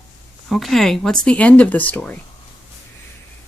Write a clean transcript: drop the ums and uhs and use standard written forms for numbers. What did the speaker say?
Okay, what's the end of the story?